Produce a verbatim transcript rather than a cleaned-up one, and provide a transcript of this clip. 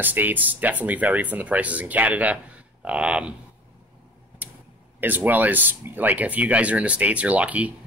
States definitely vary from the prices in Canada. Um, as well as, like, if you guys are in the States, you're lucky.